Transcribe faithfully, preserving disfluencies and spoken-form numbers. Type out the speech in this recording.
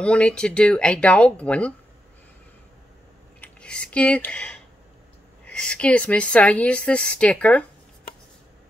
I wanted to do a dog one. Excuse, excuse me. So I used this sticker.